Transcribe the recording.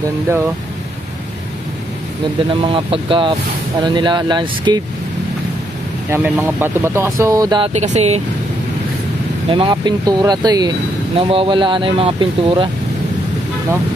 Ganda oh. Ganda ng mga pagka ano nila, landscape. Yan, may mga bato-bato. Kaso dati kasi may mga pintura to eh. Nawawala na yung mga pintura, no?